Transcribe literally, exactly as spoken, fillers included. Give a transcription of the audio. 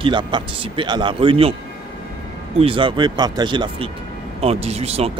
Qu'il a participé à la réunion où ils avaient partagé l'Afrique en mille huit cent.